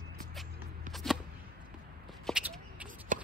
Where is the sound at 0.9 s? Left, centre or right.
Centre.